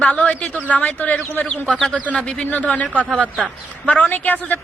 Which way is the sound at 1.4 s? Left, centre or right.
Centre.